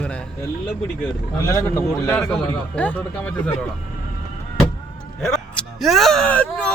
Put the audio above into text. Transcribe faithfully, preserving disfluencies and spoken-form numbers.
എല്ലാം പിടിക്കായിരുന്നു. ഫോട്ടോ എടുക്കാൻ പറ്റിയ സ്ഥലമാടാ.